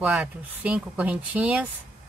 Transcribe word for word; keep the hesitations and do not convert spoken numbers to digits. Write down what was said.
quatro, cinco correntinhas.